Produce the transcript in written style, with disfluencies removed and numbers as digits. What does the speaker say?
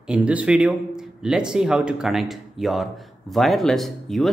In this video, let's see how to connect your wireless